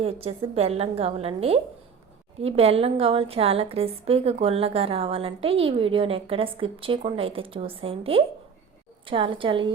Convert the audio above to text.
వచ్చేసి బెల్లం కావాలండి. ఈ బెల్లం కావాలి చాలా క్రిస్పీగా గుల్లగా రావాలంటే ఈ వీడియోని ఎక్కడ స్కిప్ చేయకుండా అయితే చూసేయండి. చాలా చాలా.